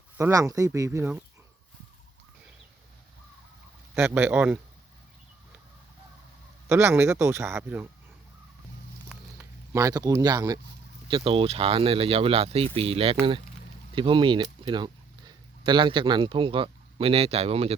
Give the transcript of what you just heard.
ต้นหลัง4 ปีพี่น้อง แตกใบอ่อน ต้นหลังนี้ก็โตช้าพี่น้อง ไม้ตระกูลยางเนี่ย จะโตช้าในระยะเวลา4 ปีแรกนะที่พ่อมีเนี่ยพี่น้อง แต่หลังจากนั้นผมก็ไม่แน่ใจว่ามันจะ